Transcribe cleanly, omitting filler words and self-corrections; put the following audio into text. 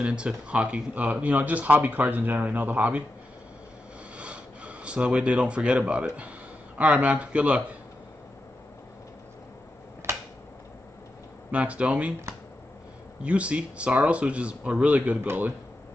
Into hockey, you know, just hobby cards in general, you know, the hobby. So that way they don't forget about it. All right, man. Good luck. Max Domi. Juuse Saros, which is a really good goalie.